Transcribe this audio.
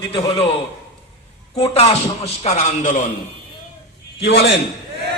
দিতে হলো কোটা সংস্কার আন্দোলন। কি বলেন?